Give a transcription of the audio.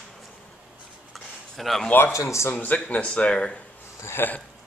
And I'm watching some Zickness there.